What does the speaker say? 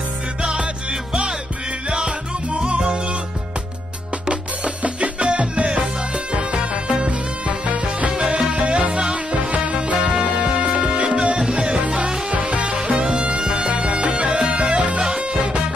Cidade vai brilhar no mundo. Que beleza, que beleza, que beleza, que beleza.